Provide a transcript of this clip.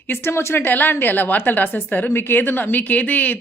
ఇష్టం వచ్చినట్టు ఎలా అండి అలా వార్తలు రాసేస్తారు? మీకేది.